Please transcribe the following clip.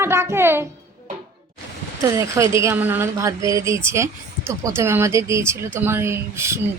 ডাকে। তো দেখো এদিকে আমার ননদ ভাত বেড়ে দিয়েছে। তো প্রথমে আমাদের দিয়েছিল তোমার এই।